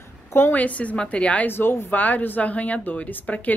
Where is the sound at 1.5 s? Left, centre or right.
Left.